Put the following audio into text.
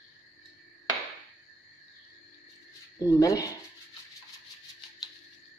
الملح.